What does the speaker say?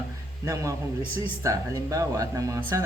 ng mga kongresista, halimbawa, at ng mga